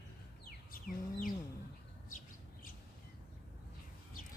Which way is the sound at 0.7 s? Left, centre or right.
Left.